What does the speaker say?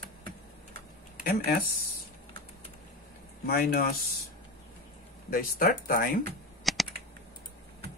MS minus the start time.